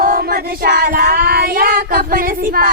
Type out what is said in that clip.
मधशाला या कफन।